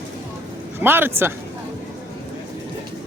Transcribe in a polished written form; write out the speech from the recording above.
Хмариться.